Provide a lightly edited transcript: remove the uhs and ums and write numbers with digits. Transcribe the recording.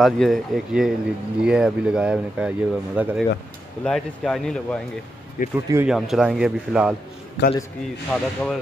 ये एक ये लिए है, अभी लगाया, मैंने कहा ये मज़ा करेगा। तो लाइट इसकी आज नहीं लगवाएंगे, ये टूटी हुई हम चलाएंगे अभी फ़िलहाल। कल इसकी सादा कवर।